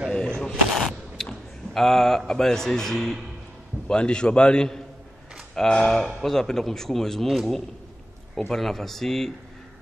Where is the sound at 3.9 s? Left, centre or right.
Centre.